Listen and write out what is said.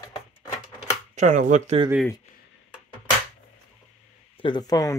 Trying to look through the phone.